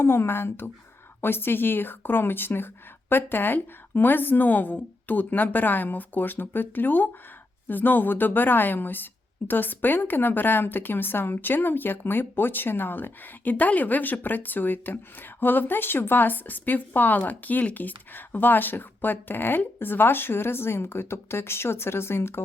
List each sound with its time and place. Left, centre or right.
0.0 s speech: left